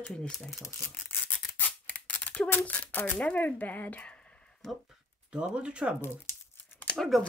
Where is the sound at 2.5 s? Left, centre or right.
Left.